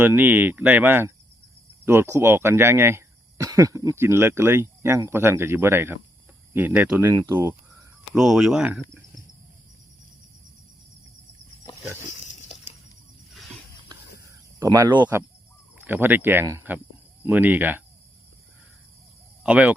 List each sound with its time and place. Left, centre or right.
0.0 s speech: centre
12.0 s pig: left
14.6 s speech: centre
19.4 s speech: centre